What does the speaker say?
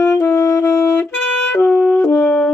(no speech)